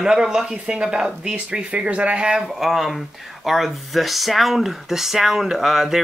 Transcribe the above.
Another lucky thing about these three figures that I have are the sound.